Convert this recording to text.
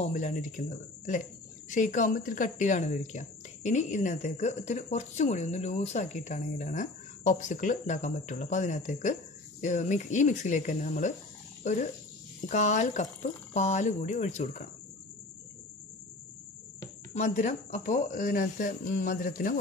ഫോമിലാണ് ഇരിക്കുന്നത് അല്ലേ? ഷേക്ക് ആകുമ്പോൾ ഇത്തിരി കട്ടിയിലാണ് ഇതിരിക്കുക. ഇനി ഇതിനകത്തേക്ക് ഇത്തിരി കുറച്ചും കൂടി ഒന്ന് ലൂസാക്കിയിട്ടാണെങ്കിലാണ് പോപ്സിക്കിൾ ഉണ്ടാക്കാൻ പറ്റുള്ളൂ. അപ്പോൾ അതിനകത്തേക്ക് ഈ മിക്സിയിലേക്ക് തന്നെ നമ്മൾ ഒരു 1/4 കപ്പ് പാല് കൂടി ഒഴിച്ചു കൊടുക്കണം. മധുരം അപ്പോൾ ഇതിനകത്ത് മധുരത്തിന്.